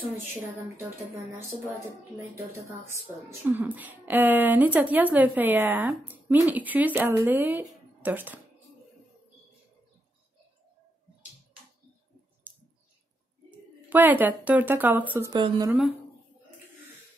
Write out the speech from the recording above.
Son iki rəqəm 4-ə bölünərsə, bu ədəd demək 4-ə qalıqsız bölünür. Nicat, yaz lövhəyə 1254. Bu ədəd 4-ə qalıqsız bölünürmü?